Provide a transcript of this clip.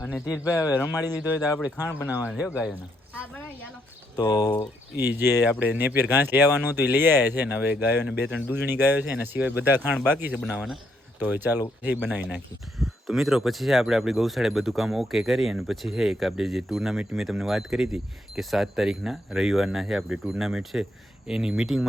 અને તીર્થભાઈ, હવે રમાડી લીધો હોય તો આપણે ખાણ બનાવવાના છે હો ગાયોના. હા, બનાવી હાલો. તો એ જે આપણે નેપિયર ઘાસ લેવાનું હતું એ લઈ આવ્યા છે ને હવે ગાયોને બે ત્રણ દૂધણી ગાયો છે, એના સિવાય બધા ખાણ બાકી છે બનાવવાના. તો હવે ચાલો એ બનાવી નાખી. તો મિત્રો, પછી છે આપણે આપણી ગૌશાળાએ બધું કામ ઓકે કરી અને પછી છે એક આપણે જે ટુર્નામેન્ટ મેં તમને વાત કરી હતી કે 7 તારીખના રવિવારના છે આપણી ટુર્નામેન્ટ છે, એની મિટિંગ.